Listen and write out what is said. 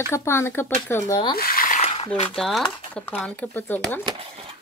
Kapağını kapatalım. Burada kapağını kapatalım.